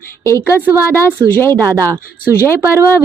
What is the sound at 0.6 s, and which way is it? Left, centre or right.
Speech, right.